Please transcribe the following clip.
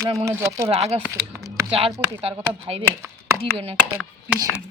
আপনার মনে যত রাগ আছে যার প্রতি তার কথা ভাইবে দিবেন একটা বিশাল।